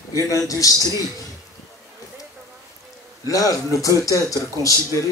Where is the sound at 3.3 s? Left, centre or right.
Left.